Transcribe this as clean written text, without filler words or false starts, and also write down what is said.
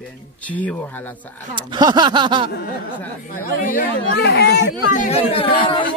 Bien chivos a la zarpa.